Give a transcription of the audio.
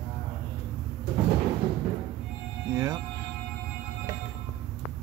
Yep.